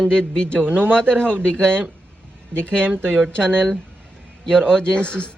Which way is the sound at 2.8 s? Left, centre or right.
Right.